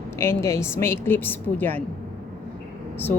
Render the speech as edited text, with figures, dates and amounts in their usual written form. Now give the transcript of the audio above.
Ayan guys, may eclipse po dyan. So,